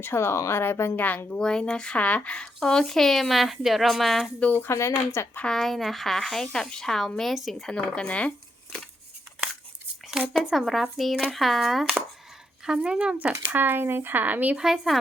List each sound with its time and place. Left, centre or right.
0.0 s speech: left
0.6 s speech: left
0.9 s a woman's voice: left
1.4 s speech: centre
2.6 s speech: centre
4.5 s a woman's voice: left
4.8 s speech: left
5.5 s speech: centre
7.7 s speech: centre
10.5 s speech: centre
12.6 s speech: centre
13.1 s speech: right
14.5 s speech: centre